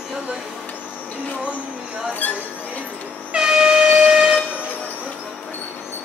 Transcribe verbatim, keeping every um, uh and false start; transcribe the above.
Делают миллионы, миллиарды денег.